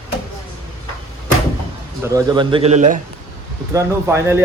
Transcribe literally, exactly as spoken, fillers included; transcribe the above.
दरवाजा बंद केलेला आहे मित्रांनो. फायनली.